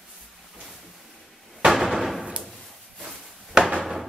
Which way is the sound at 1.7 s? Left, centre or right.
Centre.